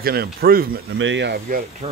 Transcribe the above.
An improvement to me. I've got it turned.